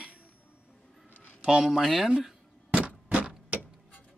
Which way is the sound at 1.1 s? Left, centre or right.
Left.